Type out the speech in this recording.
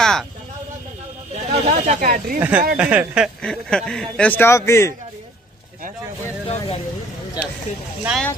Stop भी।